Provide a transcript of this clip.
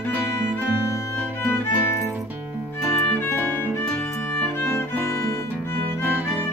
(no speech)